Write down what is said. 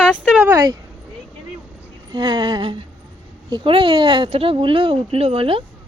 আসতে বাবাই। হ্যাঁ, কি করে এতটা বললো উঠলো বলো।